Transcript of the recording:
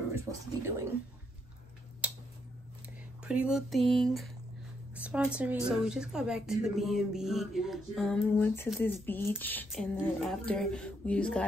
We're supposed to be doing. Pretty Little Thing sponsoring. So we just got back to the B&B. We went to this beach, and then after we just got